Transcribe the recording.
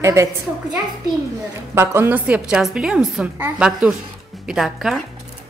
Evet. Nasıl sokacağız bilmiyorum. Bak onu nasıl yapacağız biliyor musun? Heh. Bak dur. Bir dakika.